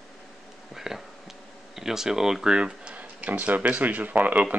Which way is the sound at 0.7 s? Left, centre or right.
Centre.